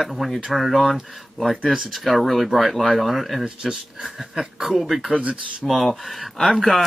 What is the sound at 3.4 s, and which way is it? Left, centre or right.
Speech, centre.